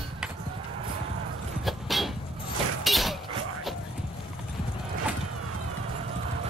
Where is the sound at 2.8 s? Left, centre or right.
Centre.